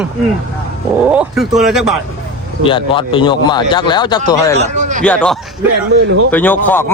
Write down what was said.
โอ้ ถืกตัวละจักบาท เวียดออดไปยกมา จักแล้วจักตัวเท่าไหร่ล่ะ เวียดออด ไปยกคอก